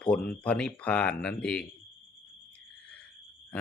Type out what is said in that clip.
ผลพระนิพพานนั่นเอง.